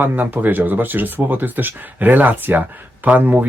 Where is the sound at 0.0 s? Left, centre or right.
Right.